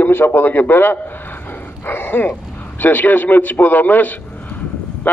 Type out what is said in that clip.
Εμείς από εδώ και πέρα, σε σχέση με τις υποδομές.